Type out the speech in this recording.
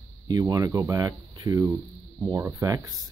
You want to go back to more effects.